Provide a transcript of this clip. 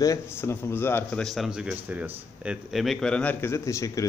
Sınıfımızı, arkadaşlarımızı gösteriyoruz. Evet, emek veren herkese teşekkür ediyoruz.